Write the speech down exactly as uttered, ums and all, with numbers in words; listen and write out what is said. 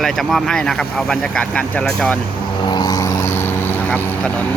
อะไรจะมอบให้นะครับ เอาบรรยากาศการจราจร นะครับ ถนน